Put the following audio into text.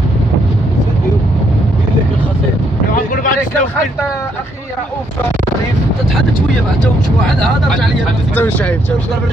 لك الخطير. إليك الخط أخي رؤوف. تتحدث شوية مع تو شي واحد هذا رجع لي. تو شعيب.